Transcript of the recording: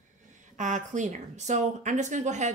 cleaner. So I'm just going to go ahead.